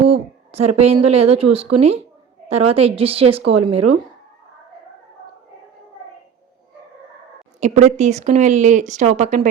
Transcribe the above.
సరిపోయిందో లేదో చూసుకుని తర్వాత అడ్జస్ట్ చేసుకోవాలి మీరు. ఇప్పుడు తీసుకుని వెళ్ళి స్టవ్ పక్కన.